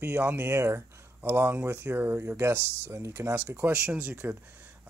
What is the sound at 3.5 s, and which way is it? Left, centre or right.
Speech, right.